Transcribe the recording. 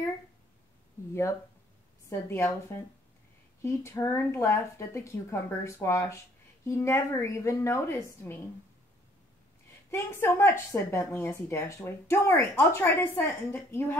Yup, said the elephant. He turned left at the cucumber squash. He never even noticed me. Thanks so much, said Bentley as he dashed away. Don't worry, I'll try to send you